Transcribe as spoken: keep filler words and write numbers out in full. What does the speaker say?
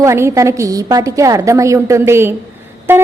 అని తనకి ఈ పాటికే అర్థమై ఉంటుంది. తన.